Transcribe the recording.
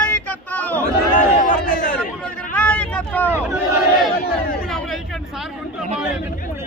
నాయకత్వం.